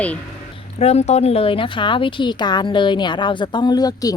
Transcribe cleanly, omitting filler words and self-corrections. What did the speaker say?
เริ่มต้นเลยนะคะ วิธีการเลยเนี่ยเราจะต้องเลือกกิ่ง